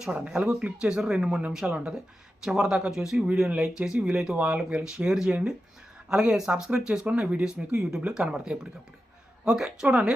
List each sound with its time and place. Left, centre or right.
0.0 s speech: centre